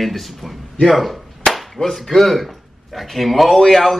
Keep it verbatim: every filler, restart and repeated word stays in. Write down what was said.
And disappointment. Yo, what's good? I came all the way out.